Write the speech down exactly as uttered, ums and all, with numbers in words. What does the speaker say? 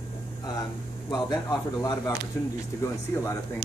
Um, while that offered a lot of opportunities to go and see a lot of things,